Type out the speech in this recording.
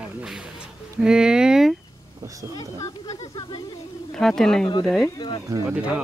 ए कस्तो खतरा। थाहा थिएन यो कुरा है। कति ठाउँ।